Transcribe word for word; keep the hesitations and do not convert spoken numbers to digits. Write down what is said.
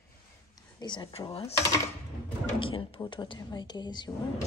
These are drawers. You can put whatever it is you want.